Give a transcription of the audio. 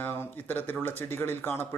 ഇത്തരത്തിലുള്ള ചെടികളിൽ കാണപ്പെടുന്ന.